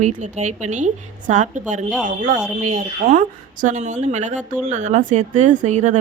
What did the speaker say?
வீட்டில் ட்ரை பண்ணி சாப்பிட்டு பாருங்கள், அவ்வளோ அருமையாக இருக்கும். ஸோ நம்ம வந்து மிளகாத்தூள் அதெல்லாம் சேர்த்து செய்கிறத.